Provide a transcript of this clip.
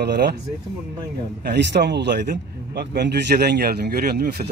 Buralara. Zeytinburnu'ndan geldim. Yani İstanbul'daydın. Bak ben Düzce'den geldim. Görüyorsun değil mi?